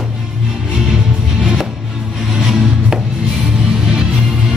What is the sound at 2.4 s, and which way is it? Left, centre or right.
Music, centre.